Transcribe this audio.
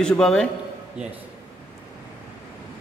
Subave? Yes.